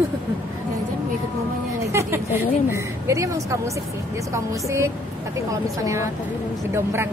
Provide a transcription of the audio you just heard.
Jangan-jangan mau ikut mamanya lagi di Jadi emang suka musik sih, dia suka musik. Tapi kalau misalnya gedombrang.